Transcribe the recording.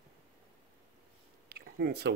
It's a